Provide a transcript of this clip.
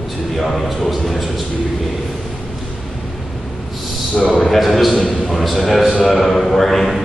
To the audience? What was the answer the speaker gave? So it has a listening component. So it has writing.